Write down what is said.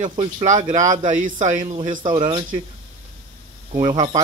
Foi flagrada aí saindo do restaurante com o rapaz.